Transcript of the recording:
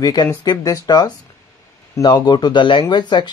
We can skip this task. Now go to the language section.